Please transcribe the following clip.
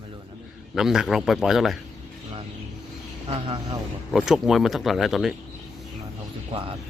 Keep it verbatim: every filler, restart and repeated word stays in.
ไม่รู้นะ น้ำหนักเราปล่อยๆเท่าไหร่ ประมาณห้าห้าห้าหก เราชกมวยมาตั้งแต่ไหนตอนนี้ ประมาณหกสิบกว่าครับ